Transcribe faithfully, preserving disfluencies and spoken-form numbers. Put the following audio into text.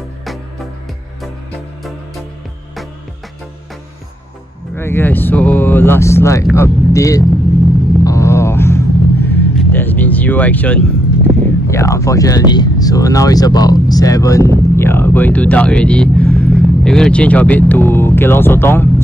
Alright guys, so last night update. Uh, there's been zero action. Yeah, unfortunately. So now it's about seven. Yeah, going to dark already. We're going to change our bait to Kelong Sotong.